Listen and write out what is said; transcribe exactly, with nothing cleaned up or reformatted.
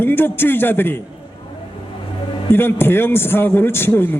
종족주의자들이 이런 대형 사고를 치고 있는.